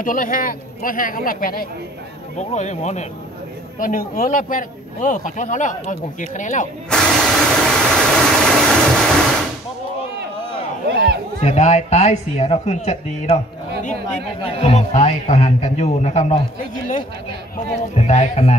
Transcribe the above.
จน 105 105 กับ 108 ไอ้ บอก 100 ไอ้หมอเนี่ย 101 เออ 108 เออ เขาชนเขาแล้ว เอาผมเก็บคะแนนแล้ว เสียดายต๊ายเสียเนาะ ขึ้นจัดดีเนาะ ต๊ายก็หันกั๋นอยู่นะครับเนาะ ได้ยินเลย เสียดายขนาด